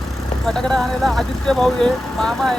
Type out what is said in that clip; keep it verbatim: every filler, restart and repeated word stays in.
फटाकडा आणायला आदित्य भाऊ आहे, मामा आहे.